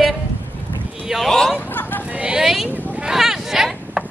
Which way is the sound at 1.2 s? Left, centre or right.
Centre.